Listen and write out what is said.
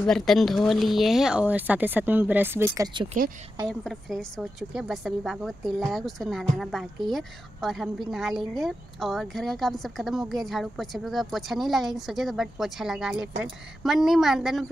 बर्तन धो लिए हैं और साथ ही साथ में ब्रश भी कर चुके हैं। हम पूरा फ्रेश हो चुके हैं। बस अभी बाबू को तेल लगा के उसको नहलाना बाकी है और हम भी नहा लेंगे। और घर का काम सब खत्म हो गया, झाड़ू पोछा भी हो गया। पोछा नहीं लगाएंगे सोचे तो, बट पोछा लगा ले फ्रेंड, मन नहीं मानता ना।